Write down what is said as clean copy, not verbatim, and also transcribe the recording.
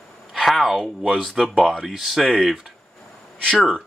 How was the body saved? Sure,